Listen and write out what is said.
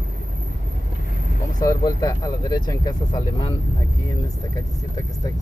Vamos a dar vuelta a la derecha en Casas Alemán, aquí en esta callecita que está aquí.